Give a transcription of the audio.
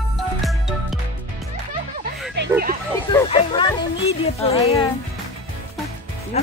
Because I run immediately. Oh, yeah.